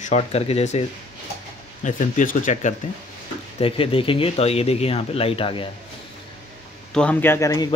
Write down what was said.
Short करके जैसे SMPS को चेक करते हैं, देखेंगे तो ये देखिए यहाँ पे लाइट आ गया है। तो हम क्या करेंगे, एक बार।